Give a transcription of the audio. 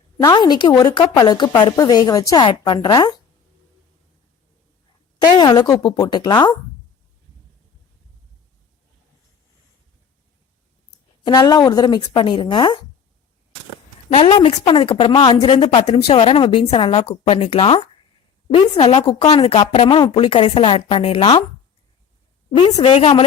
நான் இன்னைக்கு 1 கப் அளவுக்கு பருப்பு வேக வச்சு ஆட் பண்ணுறேன். தேவையான அளவுக்கு உப்பு போட்டுக்கலாம். நல்லா ஒரு தடவை மிக்ஸ் பண்ணிடுங்க. நல்லா மிக்ஸ் பண்ணதுக்கு அப்புறமா 5லேருந்து 10 நிமிஷம் வரை நம்ம பீன்ஸை நல்லா குக் பண்ணிக்கலாம். பீன்ஸ் நல்லா குக் ஆனதுக்கு அப்புறமா நம்ம புளி கரைசல் ஆட் பண்ணிடலாம். பீன்ஸ் வேகாமலே.